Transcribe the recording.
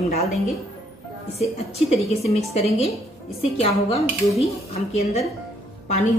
हम डाल देंगे। इसे अच्छी तरीके से मिक्स करेंगे। इससे क्या होगा, जो भी आम के अंदर पानी।